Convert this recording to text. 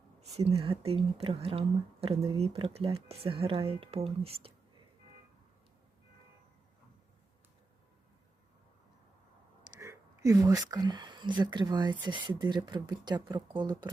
Всі негативні програми, родові прокляття загорають повністю. І воском закриваються всі дири пробиття, проколи.